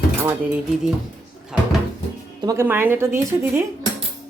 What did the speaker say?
আমাদের এই দিদি খাবে। তোমাকে মায়নাটা দিয়েছে দিদি?